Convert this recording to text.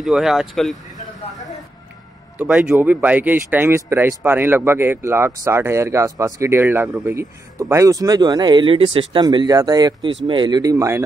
जो है आजकल। तो भाई जो भी बाइक है इस टाइम इस प्राइस पर आ रही है लगभग 1,60,000 के आसपास की, 1.5 लाख रुपए की। तो भाई उसमें जो है ना LED system मिल जाता है। एक तो इसमें LED minor.